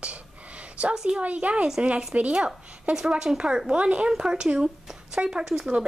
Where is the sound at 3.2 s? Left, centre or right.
Right.